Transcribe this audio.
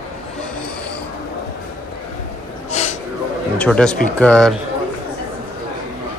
छोटे स्पीकर।